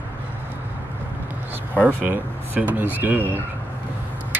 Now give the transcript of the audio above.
It's perfect. Fitment's good.